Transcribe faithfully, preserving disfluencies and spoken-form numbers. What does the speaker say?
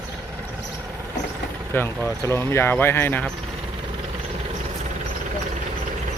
เครื่องก็จะลงน้ำยาไว้ให้นะครับ